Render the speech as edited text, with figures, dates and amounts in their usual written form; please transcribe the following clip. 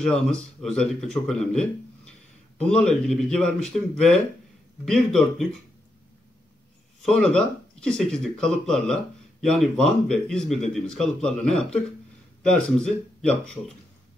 Yapacağımız özellikle çok önemli. Bunlarla ilgili bilgi vermiştim ve bir dörtlük sonra da iki sekizlik kalıplarla, yani Van ve İzmir dediğimiz kalıplarla ne yaptık? Dersimizi yapmış olduk.